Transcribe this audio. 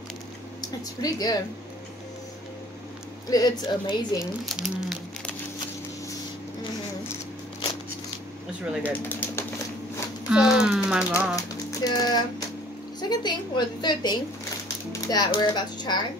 It's pretty good. It's amazing. It's really good. So, Oh my god. The second thing, or the third thing that we're about to try.